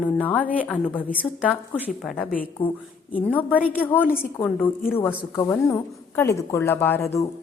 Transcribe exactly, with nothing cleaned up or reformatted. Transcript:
ನಾವೇ ಅನುಭವಿಸುತ್ತಾ ಖುಷಿಪಡಬೇಕು. ಇನ್ನೊಬ್ಬರಿಗೆ ಹೋಲಿಸಿಕೊಂಡು ಇರುವ ಸುಖವನ್ನು ಕಳೆದುಕೊಳ್ಳಬಾರದು.